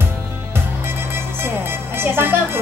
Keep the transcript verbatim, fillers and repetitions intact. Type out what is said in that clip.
谢谢，谢谢大哥。